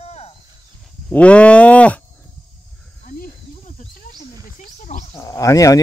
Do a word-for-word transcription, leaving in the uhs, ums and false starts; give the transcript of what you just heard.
우와. 아니, 이거만 더 칠라 했는데 실수로. 아니, 아니.